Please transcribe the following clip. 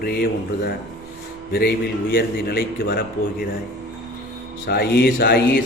ஒன்றுதான், விரைவில் உயர்ந்த நிலைக்கு வரப்போகிறாய். சாயி சாயி.